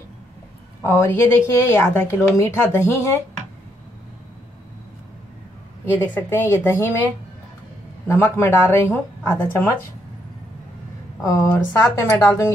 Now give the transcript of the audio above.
और ये देखिए, ये आधा किलो मीठा दही है। ये देख सकते हैं, ये दही में नमक मैं डाल रही हूँ आधा चम्मच, और साथ में मैं डाल दूँगी।